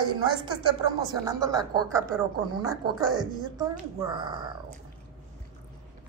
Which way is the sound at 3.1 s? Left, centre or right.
Centre.